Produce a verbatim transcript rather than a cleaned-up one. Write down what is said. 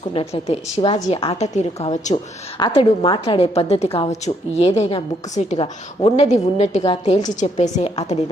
చూసుకున్నట్లయితే శివాజీ ఆట తీరు కావచ్చు, అతడు మాట్లాడే పద్ధతి కావచ్చు, ఏదైనా ముక్కుసూటిగా ఉన్నది ఉన్నట్టుగా తేల్చి చెప్పేసే అతడి.